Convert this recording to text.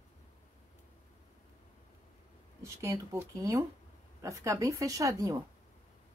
Esquenta um pouquinho, pra ficar bem fechadinho, ó.